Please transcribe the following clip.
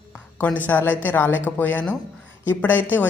కొన్నిసార్లు అయితే రాలేకపోయాను. ఇప్పుడైతే.